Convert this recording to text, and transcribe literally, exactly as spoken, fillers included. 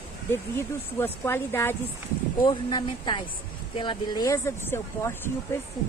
Devido suas qualidades ornamentais, pela beleza do seu porte e o perfume.